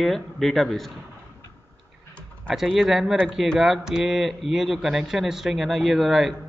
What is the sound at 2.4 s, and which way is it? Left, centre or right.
Speech, centre.